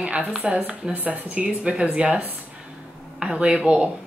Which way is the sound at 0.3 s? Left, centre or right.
Centre.